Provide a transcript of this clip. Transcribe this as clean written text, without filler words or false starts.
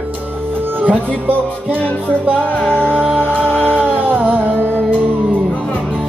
Country folks can survive.